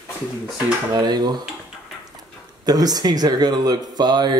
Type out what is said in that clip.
See if you can see it from that angle. Those things are gonna look fire.